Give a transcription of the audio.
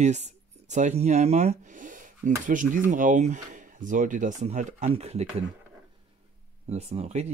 Zeichen hier einmal. Und zwischen diesem Raum sollt ihr das dann halt anklicken. Wenn das dann auch richtig